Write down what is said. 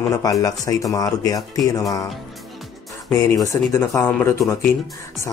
පල්ලක් සහිත මාර්ගයක් තියෙනවා. මේ නිවස නිදන කාමර තුනකින්.